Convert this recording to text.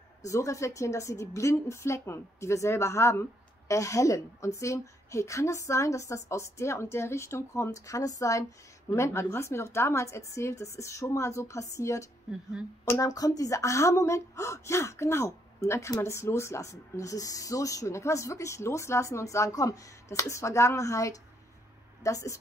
So reflektieren, dass sie die blinden Flecken, die wir selber haben, erhellen und sehen, hey, kann es sein, dass das aus der und der Richtung kommt? Kann es sein, Moment mal, du hast mir doch damals erzählt, das ist schon mal so passiert. Und dann kommt dieser Aha-Moment, oh, ja, genau. Und dann kann man das loslassen. Und das ist so schön. Dann kann man es wirklich loslassen und sagen, komm, das ist Vergangenheit, das ist